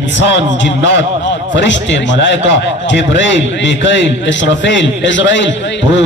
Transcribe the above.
इंसान, जिन्नात, फरिश्ते, मलाइका, जिब्राइल, मीकाईल, इसराफील, इज़राइल।